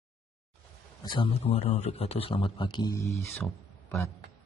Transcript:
Assalamualaikum warahmatullahi wabarakatuh. Selamat pagi sobat.